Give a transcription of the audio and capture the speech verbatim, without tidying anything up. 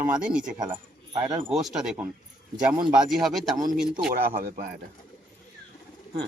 মাদি নিচে খেলা। পায়রার গোশটা দেখুন, যেমন বাজি হবে তেমন কিন্তু ওরা হবে পায়রাটা। হ্যাঁ।